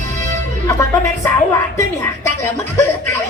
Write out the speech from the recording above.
เอาคนประเม็นสาววัดด้วยเนี่ย จักแล้วมันคือไห้